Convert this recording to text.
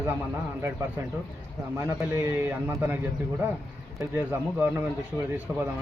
చేద్దామన్నా 100% మైనపల్లి హనుమంతన్నకి చెప్పి కూడా హెల్ప్ చేద్దాము, గవర్నమెంట్ దృష్టి కూడా తీసుకుపోదాం.